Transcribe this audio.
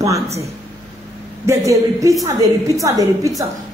Dem dey repeat am, dey repeat am, dey repeat am.